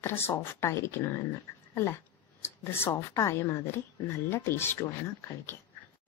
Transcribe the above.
എത്ര സോഫ്റ്റായിരിക്കണമെന്ന് അല്ലേ? ഇത് സോഫ്റ്റായ മാതിരി നല്ല ടേസ്റ്റുമാണ് കഴിക്കാൻ.